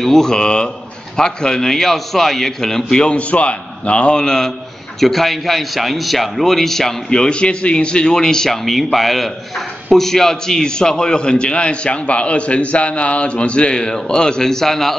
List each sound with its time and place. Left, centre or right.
0.0 s a man's voice: centre
3.2 s a man's voice: left
5.0 s a man's voice: centre